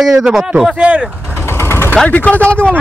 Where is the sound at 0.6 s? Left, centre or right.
Centre.